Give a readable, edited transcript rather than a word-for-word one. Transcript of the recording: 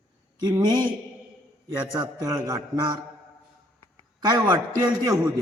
की मी याचा तळ गाठणार, काय वाटेल ते होऊ द्या.